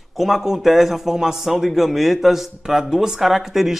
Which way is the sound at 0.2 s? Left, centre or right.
Centre.